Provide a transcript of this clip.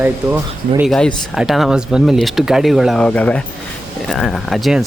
ಆಯಿತು ನೋಡಿ guys, autonomous ಬಂದಮೇಲೆ ಎಷ್ಟು ಗಾಡಿಗಳು ಆವಾಗವೆ. ಅಜಯನ್.